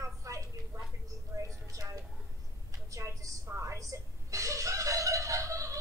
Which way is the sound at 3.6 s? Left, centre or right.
Right.